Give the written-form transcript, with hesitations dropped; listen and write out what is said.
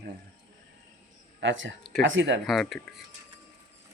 হ্যাঁ, আচ্ছা। ঠিক। আসি তাহলে। হ্যাঁ, ঠিক আছে।